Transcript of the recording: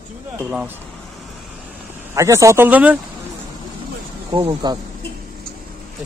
Bilamiz. Aka, sotildimi? Cobalt.